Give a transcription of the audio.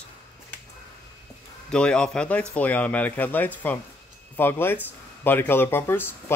Delay off headlights, fully automatic headlights, front fog lights, body color bumpers,